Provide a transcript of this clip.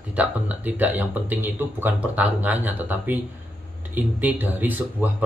Tidak yang penting itu bukan pertarungannya, tetapi inti dari sebuah.